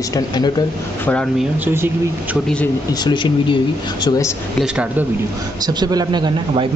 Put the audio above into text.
Android 12 Farhan Mian. सो इसी की भी छोटी सी इंस्टॉलेशन वीडियो होगी। So guys let's start the video. सबसे पहले आपने करना है वाइप।